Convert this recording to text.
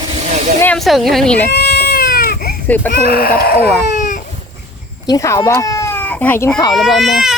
แนมเสิงอยู่ทางนี้เลย ซื้อปลาทูกับโอว กินข้าวบ่ ให้กินข้าวแล้วบ่โม